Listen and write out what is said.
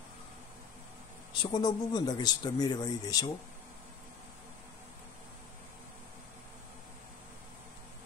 そこの部分だけちょっと見ればいいでしょ。